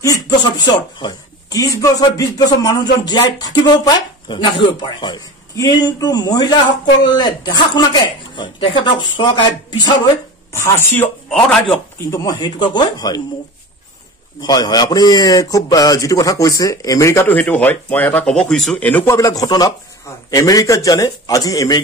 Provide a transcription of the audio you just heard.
30 বছৰ পিছত, 30 বছৰ, 20 বছৰ মানুহজন জীয়াই থাকিবও পাৰে, নাথাকিব পাৰে। কিন্তু মহিলাসকলে দেখা শুনাকে তেখেতক চৰকাৰে বিচাৰ লৈ ফাঁচি অৰ্ডাৰ দিয়ক। কিন্তু মই সেইটোকে কৈ হয়, আপুনি খুব যিটো কথা কৈছে, আমেৰিকাতো সেইটো হয়। মই এটা ক'ব খুজিছো, এনেকুৱাবিলাক ঘটনাত আমেৰিকাত জানে আজি আমেৰিকা।